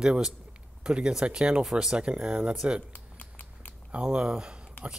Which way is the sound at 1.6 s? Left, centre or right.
Centre.